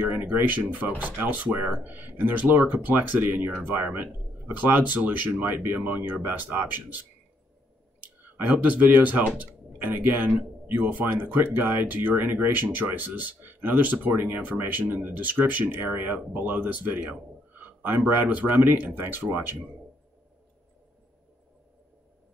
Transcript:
Your integration folks elsewhere, and there's lower complexity in your environment, a cloud solution might be among your best options. I hope this video has helped, and again, you will find the quick guide to your integration choices and other supporting information in the description area below this video. I'm Brad with Remedy, and thanks for watching.